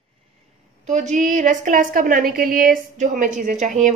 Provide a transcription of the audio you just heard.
तो जी रस कलास्का बनाने के लिए जो हमें चीज़ें चाहिए।